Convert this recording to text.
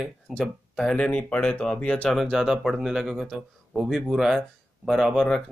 जब पहले नहीं पढ़े तो अभी अचानक ज़्यादा पढ़ने लगोगे तो वो भी बुरा है। बराबर रखना।